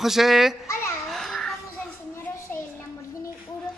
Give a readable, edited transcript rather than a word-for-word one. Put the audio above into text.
José. Hola, hoy vamos a enseñaros el Lamborghini Urus.